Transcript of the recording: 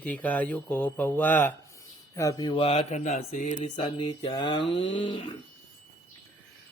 ทีฆายุโก ภะวะ อะภิวาทะนะสีลิสสะ นิจจัง